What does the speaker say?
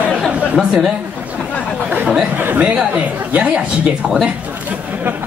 いますよね。こうね、メガネややひげ、こうね。